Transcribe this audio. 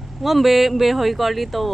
我未去過呢度。